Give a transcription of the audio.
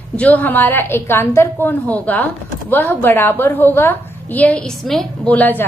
जो हमारा एकांतर कोण होगा वह बराबर होगा, यह इसमें बोला जा।